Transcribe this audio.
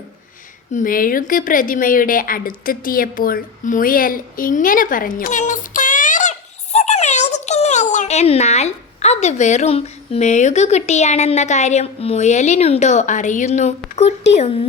മെഴുക് പ്രതിമയുടെ അടുത്തെത്തിയപ്പോൾ മുയൽ ഇങ്ങനെ പറഞ്ഞു. നമസ്കാരം, സുഖമായിരിക്കുന്നുവല്ലോ. എന്നാൽ അത് വെറും മെഴുകുകുട്ടിയാണെന്ന കാര്യം മുയലിനുണ്ടോ അറിയുന്നു? കുട്ടിയൊന്നും.